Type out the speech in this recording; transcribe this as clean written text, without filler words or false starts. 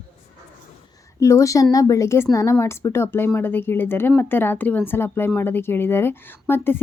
ಲೋಷನ್ನ ಬೆಳಗ್ಗೆ ಸ್ನಾನ ಮಾಡಿಸ್ಬಿಟ್ಟು ಅಪ್ಲೈ ಮಾಡೋದಕ್ಕೆ ಹೇಳಿದ್ದಾರೆ, ಮತ್ತು ರಾತ್ರಿ ಒಂದ್ಸಲ ಅಪ್ಲೈ ಮಾಡೋದಕ್ಕೆ ಹೇಳಿದ್ದಾರೆ. ಮತ್ತು.